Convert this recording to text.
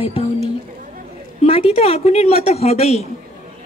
পাওনি। মাটি তো আগুনের মতো হবেই।